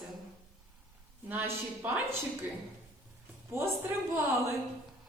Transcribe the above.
Наші пальчики пострибали.